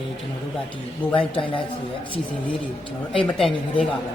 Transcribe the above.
ကျွန်တော်တို့ကဒီ mobile toilet ဆိုတဲ့အစီအစဉ်လေးတွေကျွန်တော်တို့အဲ့မတိုင်ခင်ကတည်းကပေါ့။